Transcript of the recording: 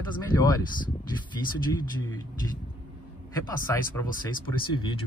Das melhores. Difícil de repassar isso para vocês por esse vídeo.